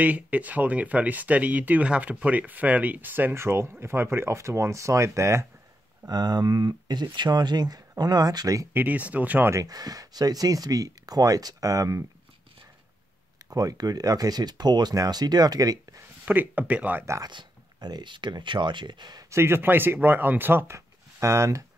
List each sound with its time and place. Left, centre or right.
0.0 s speech: right
6.0 s speech: right
8.7 s speech: right
9.7 s speech: right
13.5 s speech: right
16.3 s speech: right
17.2 s speech: right
19.3 s speech: right
20.7 s a sound: right